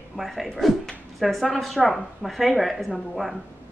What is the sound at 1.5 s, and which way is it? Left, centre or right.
Speech, centre.